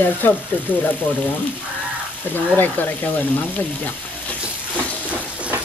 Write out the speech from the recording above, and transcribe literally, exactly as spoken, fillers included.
சொட்டு தூளை போடுவோம். கொஞ்சம் உரை குறைக்க வேணுமா கொஞ்சம்.